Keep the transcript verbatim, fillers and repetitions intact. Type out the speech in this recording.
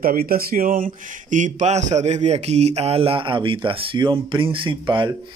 Habitación y pasa desde aquí a la habitación principal.